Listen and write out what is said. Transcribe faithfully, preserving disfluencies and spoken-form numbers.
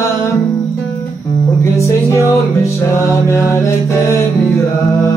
Porque el Señor me llame a la eternidad.